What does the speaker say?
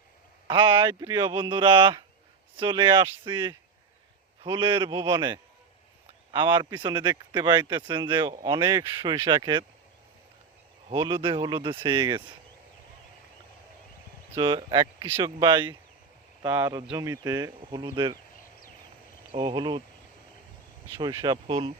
High প্রিয় বন্ধুরা, চলে আসছি ফুলের ভুবনে। আমার পিছনে দেখতে পাইতেছেন যে অনেক সরিষা ক্ষেত হলুদে হলুদে ছেয়ে গেছে। তো এক কৃষক ভাই তার জমিতে হলুদের ও হলুদ সরিষা ফুল।